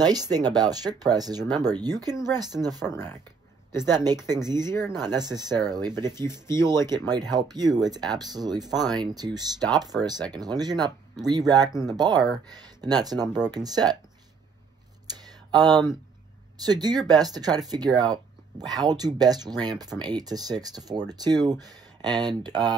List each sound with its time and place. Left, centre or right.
0.0 s speech: centre
4.6 s speech: centre
4.9 s speech: centre
16.6 s speech: centre